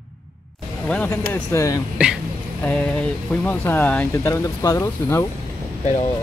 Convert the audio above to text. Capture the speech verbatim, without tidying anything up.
Bueno, gente, este, eh, fuimos a intentar vender los cuadros de nuevo, pero.